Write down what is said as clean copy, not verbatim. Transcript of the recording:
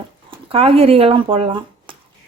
காய்கறிகள்லாம் போடலாம்.